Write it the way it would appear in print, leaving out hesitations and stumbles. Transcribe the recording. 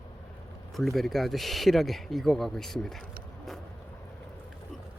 블루베리가 아주 실하게 익어가고 있습니다.